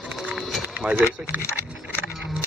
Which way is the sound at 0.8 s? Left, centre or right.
Right.